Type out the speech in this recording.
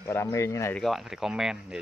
Và đam mê như này thì các bạn có thể comment để.